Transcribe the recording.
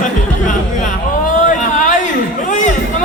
เหงื่อเหงื่อ โอ้ยไทย เฮ้ย